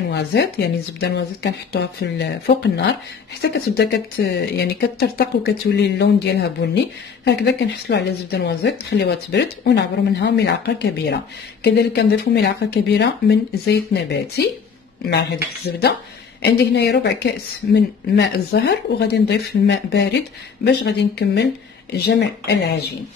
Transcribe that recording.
Noisette، يعني زبدة noisette كنحطوها فوق النار حتى كتبدا يعني كترتق وكتولي اللون ديالها بني. هكذا كنحصلوا على زبدة noisette، نخليوها تبرد ونعبروا منها ملعقة كبيرة. كذلك كنضيفوا ملعقة كبيرة من زيت نباتي مع هذيك الزبدة. عندي هنايا ربع كاس من ماء الزهر، وغادي نضيف الماء بارد باش غادي نكمل جمع العجين.